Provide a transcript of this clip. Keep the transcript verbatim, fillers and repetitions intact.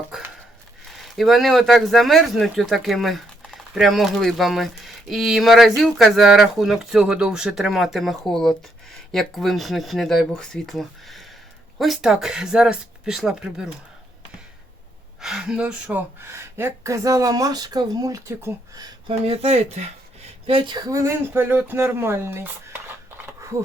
І вони отак замерзнуть отакими прямо глибами. І морозилка за рахунок цього довше триматиме холод, як вимкнуть, не дай Бог, світло. Ось так, зараз пішла приберу. Ну що, як казала Машка в мультику, пам'ятаєте, п'ять хвилин, польот нормальний. Фух.